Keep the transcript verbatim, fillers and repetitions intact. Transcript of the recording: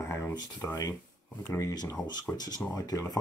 Hounds today. I'm going to be using whole squid, so it's not ideal. If